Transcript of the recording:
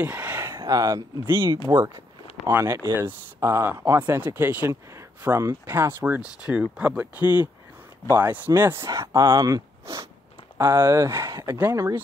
The work on it is Authentication from Passwords to Public Key by Smith. Again, a reason.